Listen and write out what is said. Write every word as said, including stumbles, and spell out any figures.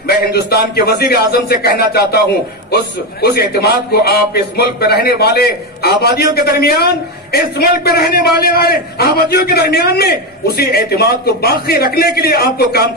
मैं हिंदुस्तान के वजीर आजम से कहना चाहता हूं, उस उस एतमाद को आप इस मुल्क में रहने वाले आबादियों के दरमियान, इस मुल्क में रहने वाले आबादियों के दरमियान में उसी एतमाद को बाकी रखने के लिए आपको काम।